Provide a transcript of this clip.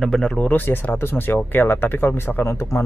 Benar-benar lurus ya 100 masih oke lah. Tapi kalau misalkan untuk